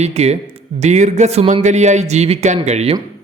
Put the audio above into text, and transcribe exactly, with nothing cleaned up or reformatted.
സ്ത്രീക്ക് ദീർഘസുമംഗലിയായി ജീവിക്കാൻ കഴിയും.